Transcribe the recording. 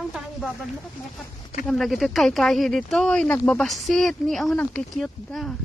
Kitam dagiti kaykay ditoy, nagbabasit ni, oh, nagki-cute da.